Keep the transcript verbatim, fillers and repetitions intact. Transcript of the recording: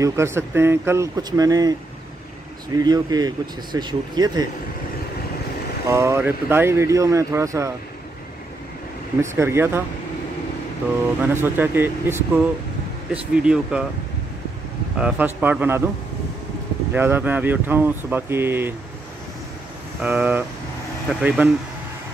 View कर सकते हैं। कल कुछ मैंने इस वीडियो के कुछ हिस्से शूट किए थे और इब्तदाई वीडियो में थोड़ा सा मिस कर गया था, तो मैंने सोचा कि इसको इस वीडियो का फर्स्ट पार्ट बना दूं। लिहाजा मैं अभी उठा हूँ सुबह की तकरीबन।